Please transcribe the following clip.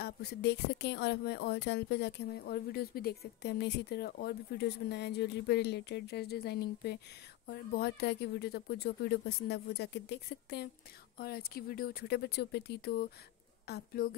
आप उसे देख सकें और हमारे और चैनल पर जाके हमारे और वीडियोस भी देख सकते हैं। हमने इसी तरह और भी वीडियोस बनाए हैं ज्वेलरी पे related, dress designing पे और बहुत तरह की वीडियोस। आपको जो वीडियो पसंद है वो जाके देख सकते हैं। और आज की वीडियो छोटे बच्चों पे थी, तो आप लोग।